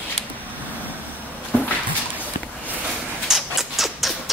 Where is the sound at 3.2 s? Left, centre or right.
Centre.